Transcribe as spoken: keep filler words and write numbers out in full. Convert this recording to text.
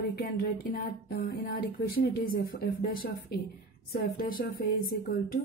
You can write in our uh, in our equation it is f, f dash of a. So f dash of a is equal to